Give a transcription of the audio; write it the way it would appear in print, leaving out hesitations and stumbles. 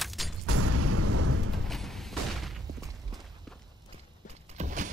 (no speech)